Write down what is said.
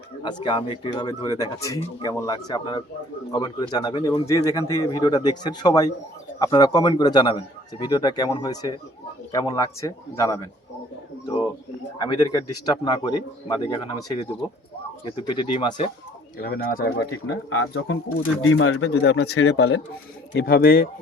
আজকে আমি একটু এভাবে ধরে দেখাচ্ছি কেমন লাগছে, আপনারা কমেন্ট করে জানাবেন। এবং যে যেখান থেকে ভিডিওটা দেখছেন সবাই আপনারা কমেন্ট করে জানাবেন যে ভিডিওটা কেমন হয়েছে, কেমন লাগছে জানাবেন। তো আমি এদেরকে ডিস্টার্ব না করি, মাদিকে এখন আমি ছেড়ে দেবো, যেহেতু পেটে ডিম আছে, এভাবে নাড়াচাড়া করা ঠিক না। আর যখন কবুতর ডিম আসবে, যদি আপনারা ছেড়ে পালেন এভাবে।